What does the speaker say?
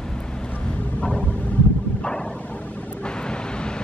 (no speech)